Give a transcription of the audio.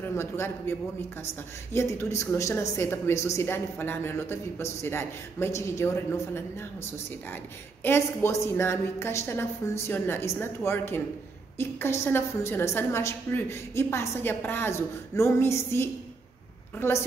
Madrugada pabia bo omi ka sta. I atitudis ku no sta na seta pabia sosiedadi falanu, no ta vivi pa sosiedadi. Ma i ciga ja ora di no fala nau, sosiedadi. Es ku bo sinanu i ka sta na funsiona, it's not working. I ka sta na funsiona, ça ne marche plus. I pasa ja prazu. No misti relacionamentu.